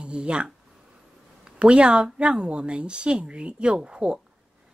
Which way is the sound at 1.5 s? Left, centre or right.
Right.